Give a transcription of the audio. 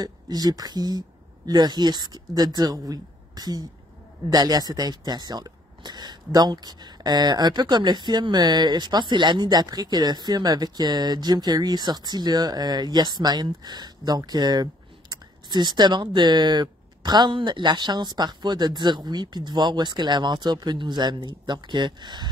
J'ai pris le risque de dire oui, puis d'aller à cette invitation-là. Donc, un peu comme le film, je pense que c'est l'année d'après que le film avec Jim Carrey est sorti, là, Yes Man. Donc, c'est justement de prendre la chance parfois de dire oui, puis de voir où est-ce que l'aventure peut nous amener. Donc,